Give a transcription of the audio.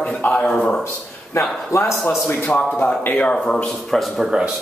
And IR verbs. Now, last lesson we talked about AR verbs with present progressive.